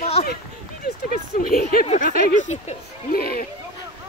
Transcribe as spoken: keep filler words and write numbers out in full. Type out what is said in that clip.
He just took a swing at Bryce. Yeah.